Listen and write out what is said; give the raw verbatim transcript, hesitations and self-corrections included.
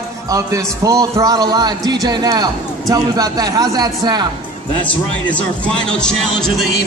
Of this full throttle line. D J Now, tell me about that. How's that sound? That's right. It's our final challenge of the evening.